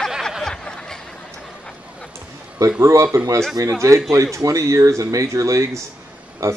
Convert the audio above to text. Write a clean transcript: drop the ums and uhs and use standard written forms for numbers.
But grew up in West Covina. Jade played 20 years in major leagues, a